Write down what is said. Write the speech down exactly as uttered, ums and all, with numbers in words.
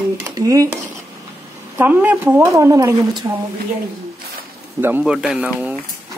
தம்மே போதும்னு நினைக்க முடிச்சு நம்ம பிரியாணிக்கு. தம் போட்டால் என்ன ஆகும்?